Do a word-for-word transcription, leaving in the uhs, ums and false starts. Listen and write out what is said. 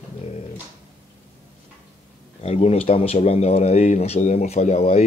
Eh, algunos estamos hablando ahora ahí, nosotros hemos fallado ahí.